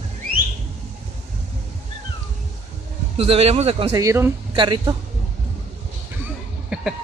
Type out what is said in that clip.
Nos deberíamos de conseguir un carrito.